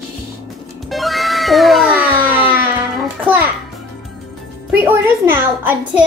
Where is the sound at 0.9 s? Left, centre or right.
Centre.